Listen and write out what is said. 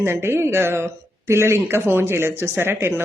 ఏంటంటే ఇక పిల్లలు ఇంకా ఫోన్ చేయలేదు చూసారా, 10.